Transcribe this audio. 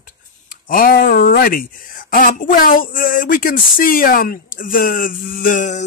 Alrighty. Well, we can see the